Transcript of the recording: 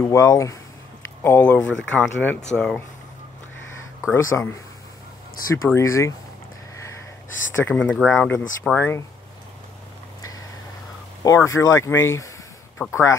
Well all over the continent, so grow some. Super easy. Stick them in the ground in the spring. Or if you're like me, procrastinate.